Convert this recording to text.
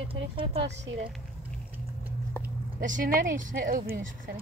تاری خیلی تا شیره. شیر نریش، هی او برینش بخری.